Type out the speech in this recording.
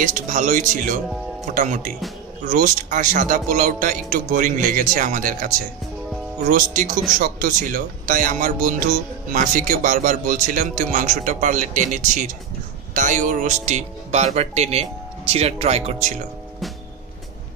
Test ভালোই ছিল মোটামুটি। রোস্ট আর সাদা পোলাওটা একটু বোরিং লেগেছে আমাদের কাছে। রোস্টটি খুব শক্ত ছিল, তাই আমার বন্ধু মাফিকে বারবার বলছিলাম তুই মাংসটা পারলে টেনে ছিঁড়, তাই ও রোস্টটি বারবার টেনে ছিঁড়ার ট্রাই করছিল।